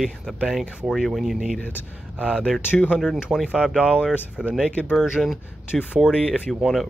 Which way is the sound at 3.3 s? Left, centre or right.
Right.